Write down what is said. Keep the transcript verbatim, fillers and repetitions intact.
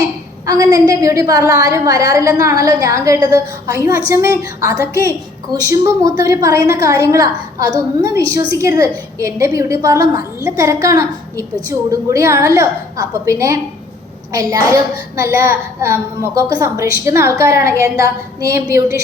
അങ്ങനെ നിന്റെ beauty parlour ആരും വരാറില്ലെന്നാണല്ലോ ഞാൻ കേട്ടത്. അയ്യോ അച്ഛമ്മേ, അതൊക്കെ കുശുമ്പ് മൂത്തവർ പറയുന്ന കാര്യങ്ങളാ, അതൊന്നും വിശ്വസിക്കരുത്. എന്റെ ബ്യൂട്ടി പാർലർ നല്ല തിരക്കാണ്, ഇപ്പം ചൂടും കൂടിയാണല്ലോ. അപ്പം പിന്നെ എല്ലാവരും നല്ല മുഖമൊക്കെ സംരക്ഷിക്കുന്ന ആൾക്കാരാണ്. എന്താ നീ ബ്യൂട്ടി